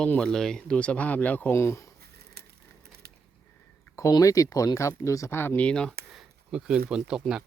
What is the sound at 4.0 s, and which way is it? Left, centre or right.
Speech, left.